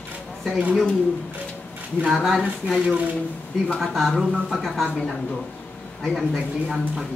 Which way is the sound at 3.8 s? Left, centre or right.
Centre.